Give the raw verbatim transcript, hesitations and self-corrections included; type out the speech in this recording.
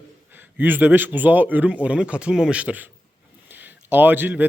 yüzde beş buzağı ölüm oranı katılmamıştır. Acil ve